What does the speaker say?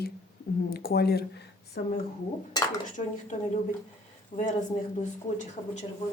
Колір самих губ. Якщо ніхто не любить виразних, блискучих або червоних.